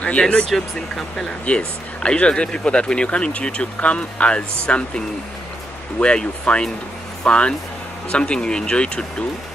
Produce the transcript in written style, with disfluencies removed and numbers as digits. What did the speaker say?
And there are no jobs in Kampala. Yes. I usually tell people that when you're coming to YouTube, come as something where you find fun, something you enjoy to do.